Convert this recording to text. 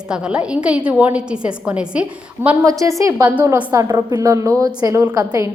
తగల. ఇంకా ఇది ఓణి తీసేసుకొనేసి మనం వచ్చేసి బంధువులు వస్తుంటారు, పిల్లలు సెలవులకంతా.